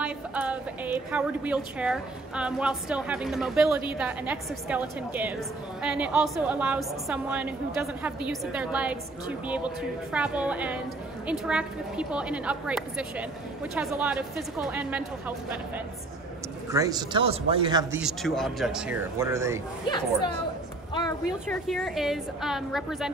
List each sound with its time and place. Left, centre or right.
0.0 s a woman's voice: centre
16.7 s speech: centre
18.0 s a woman's voice: centre
19.9 s speech: centre
21.5 s a woman's voice: centre